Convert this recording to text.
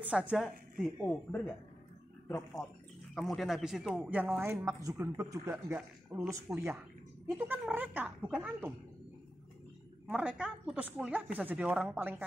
Saja DO, bener nggak? Drop out. Kemudian habis itu yang lain, Mark Zuckerberg juga nggak lulus kuliah. Itu kan mereka, bukan antum. Mereka putus kuliah bisa jadi orang paling kaya.